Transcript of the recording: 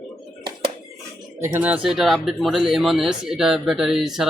এখানে আছে এটার update model M1S, এটা ব্যাটারি ছাড়া।